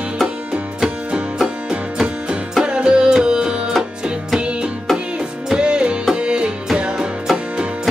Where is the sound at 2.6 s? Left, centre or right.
Centre.